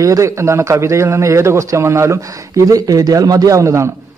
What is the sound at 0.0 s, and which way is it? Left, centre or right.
A man's voice, right.